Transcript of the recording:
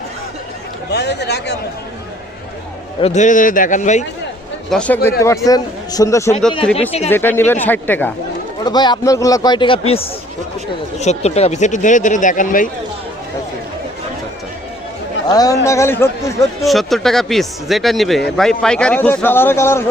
ধরে ধরে দেখান ভাই। দর্শক দেখতে পাচ্ছেন সুন্দর সুন্দর থ্রি পিস, যেটা নেবেন 60 টাকা। ওটা ভাই আপনারগুলো কয় টাকা পিস? 70 টাকা পিস। একটু ধরে ধরে দেখান ভাই। 70 টাকা পিস যেটা নিবে ভাই, পাইকারি খুচরা।